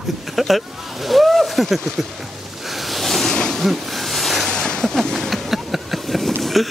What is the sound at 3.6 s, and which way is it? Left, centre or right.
Snake, centre.